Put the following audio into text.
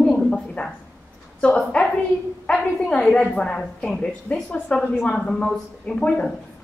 Meaning of events. So of everything I read when I was at Cambridge, this was probably one of the most important.